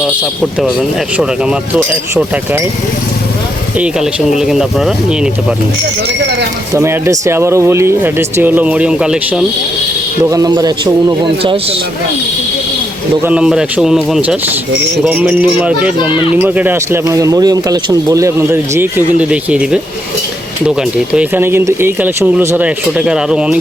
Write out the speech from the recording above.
সাফ করতে পারবেন। 100 টাকা, মাত্র 100 টাকায় এই কালেকশনগুলো কিন্তু আপনারা নিয়ে নিতে পারেন। তো আমি অ্যাড্রেসটি আবারও বলি, অ্যাড্রেসটি হলো মরিয়ম কালেকশন, দোকান নম্বর 149, দোকান নম্বর 149, government new market. Government new মার্কেটে আসলে আপনাকে মরিয়ম কালেকশন বললে আপনাদের যে কেউ কিন্তু দেখিয়ে দিবে দোকানটি। তো এখানে কিন্তু এই কালেকশনগুলো ছাড়া 100 টাকার আরও অনেক।